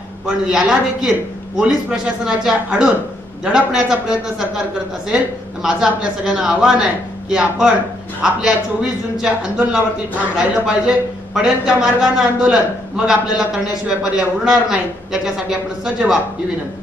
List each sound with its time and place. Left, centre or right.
0.3 s a man's voice: centre
10.3 s a man's voice: centre